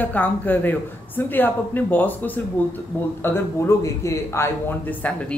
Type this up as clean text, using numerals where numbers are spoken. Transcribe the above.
काम कर रहे हो, सिंपली आप अपने बॉस को सिर्फ अगर बोलोगे कि I want this salary.